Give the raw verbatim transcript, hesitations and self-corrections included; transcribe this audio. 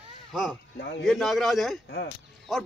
हाँ, ये नागराज है। हाँ। और।